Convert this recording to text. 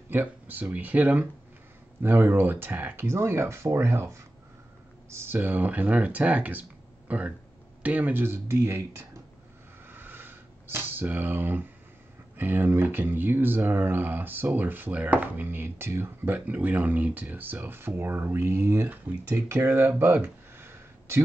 Yep, so we hit him. Now we roll attack. He's only got 4 health. So, and our attack is, our damage is a D8. So, and we can use our solar flare if we need to, but we don't need to. So 4, we take care of that bug. 2.